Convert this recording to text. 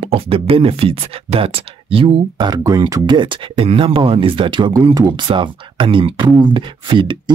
Of the benefits that you are going to get. And number one is that you are going to observe an improved feed.